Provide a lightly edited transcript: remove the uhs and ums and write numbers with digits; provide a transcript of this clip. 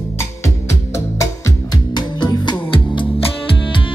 When he falls.